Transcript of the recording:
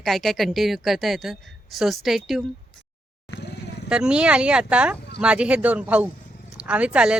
काय काय कंटिन्यू करता येतं. So stay tune. तर मी आणि आता माझे हे दोन भाऊ आम्ही चाललेलो.